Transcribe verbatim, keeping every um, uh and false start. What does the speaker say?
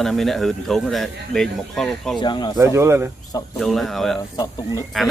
ណាមានអ្នករឿនធងតែដេកមកខលខល ចឹង លើយល់ហើយ សក់ យល់ហើយ សក់ទុកនឹក។